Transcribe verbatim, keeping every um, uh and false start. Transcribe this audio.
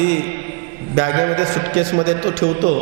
बॅगेमध्ये, सुटकेसमध्ये तो ठेवतो.